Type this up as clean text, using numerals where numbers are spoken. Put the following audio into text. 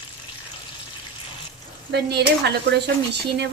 এবার নেড়ে ভালো করে সব মিশিয়ে নেব।